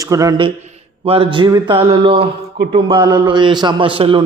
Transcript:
చేసుకునండి. వారి జీవితాలలో, కుటుంబాలలో ఏ సమస్యలు.